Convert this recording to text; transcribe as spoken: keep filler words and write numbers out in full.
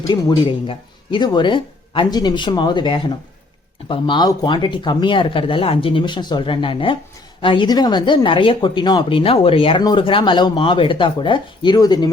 இப்படி மூடி வைங்க. இது ஒரு அஞ்சு நிமிஷமாவது வேகணும். இப்போ மாவு குவான்டிட்டி கம்மியாக இருக்கிறதால அஞ்சு நிமிஷம் சொல்கிறேன் நான். இதுவே வந்து நிறைய கொட்டினோம் அப்படின்னா ஒரு இரநூறு கிராம் அளவு மாவு எடுத்தால் கூட இருபது நிமிஷம்.